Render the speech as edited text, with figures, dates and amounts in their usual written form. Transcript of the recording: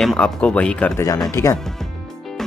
आपको वही करते जाना है, ठीक है।